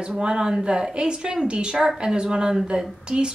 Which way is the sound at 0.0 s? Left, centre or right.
Right.